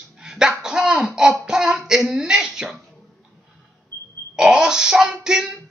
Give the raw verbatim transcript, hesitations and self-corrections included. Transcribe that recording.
that come upon a nation or something.